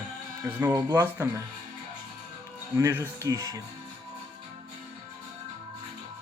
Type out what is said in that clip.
З новобластами вони жорсткіші.